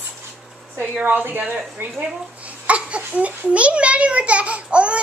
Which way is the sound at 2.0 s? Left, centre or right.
Right.